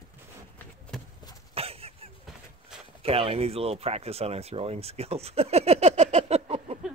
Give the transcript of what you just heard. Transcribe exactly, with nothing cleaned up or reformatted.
Callie needs a little practice on her throwing skills.